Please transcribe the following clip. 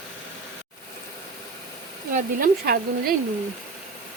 এবার দিলাম স্বাদ অনুযায়ী নুন।